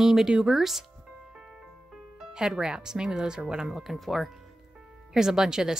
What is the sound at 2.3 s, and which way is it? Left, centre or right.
A woman's voice, centre.